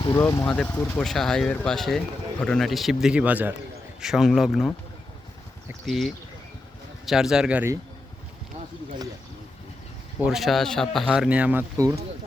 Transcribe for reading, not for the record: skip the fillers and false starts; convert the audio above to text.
পুরো মহাদেবপুর পোরশা হাইওয়ের পাশে ঘটনাটি, শিবদিঘি বাজার সংলগ্ন একটি চার্জার গাড়ি পোরশা সাপাহার নিয়ামতপুর।